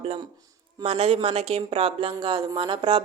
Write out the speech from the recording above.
మనది మనకేం ప్రాబ్లం కాదు. మన ప్రాబ్లం.